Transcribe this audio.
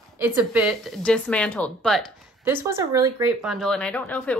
It's a bit dismantled, but this was a really great bundle, and I don't know if it